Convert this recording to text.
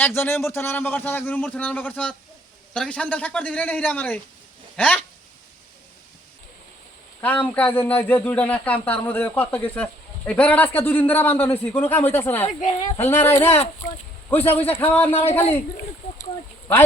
একজনে মূর্ছনা আরম্ভ করছ, একজনে মূর্ছনা আরম্ভ করছ, তোরা কি শান্তাল থাকবার দিবি না হিরা আমারে? হ্যাঁ, কাম কাজের নাই যে দুইটা না কাম, তার মধ্যে কত গেছে। এই বেড়াটা আজকে দুদিন ধরে বান্ধা নিছি, কোনো কাম হইতাছে না। খালি নারাই না কইসা কইসা খাওয়া নারাই খালি। ভাই।